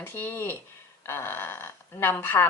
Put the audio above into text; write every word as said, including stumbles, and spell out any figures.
ที่ นำพา